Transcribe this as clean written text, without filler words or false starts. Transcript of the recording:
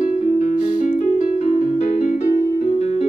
(no speech)